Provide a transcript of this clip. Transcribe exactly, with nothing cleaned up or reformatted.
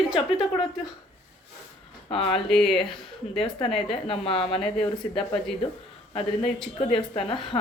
ಚಪ್ಪಲಿ ತಗೊಡೋತು. ಅಲ್ಲಿ ದೇವಸ್ಥಾನ ಇದೆ, ನಮ್ಮ ಮನೆ ದೇವರು ಸಿದ್ದಪ್ಪಾಜಿದು. ಅದರಿಂದ ಈ ಚಿಕ್ಕ ದೇವಸ್ಥಾನ.